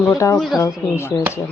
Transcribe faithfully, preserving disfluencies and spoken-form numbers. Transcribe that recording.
কুমড়োটাও ভালো ফিনিশ হয়েছে।